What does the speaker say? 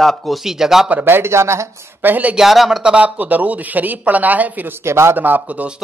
आपको उसी जगह पर बैठ जाना है। पहले 11 मर्तबा आपको दरूद शरीफ पढ़ना है, फिर उसके बाद में आपको दोस्तों।